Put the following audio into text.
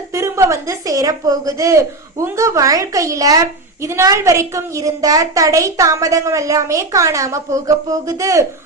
திரும்ப வந்து சேரப்போகுது. உங்க வாழ்க்கையில இது நாள் வரைக்கும் இருந்த தடை தாமதங்கள் எல்லாமே காணாம போக போகுது.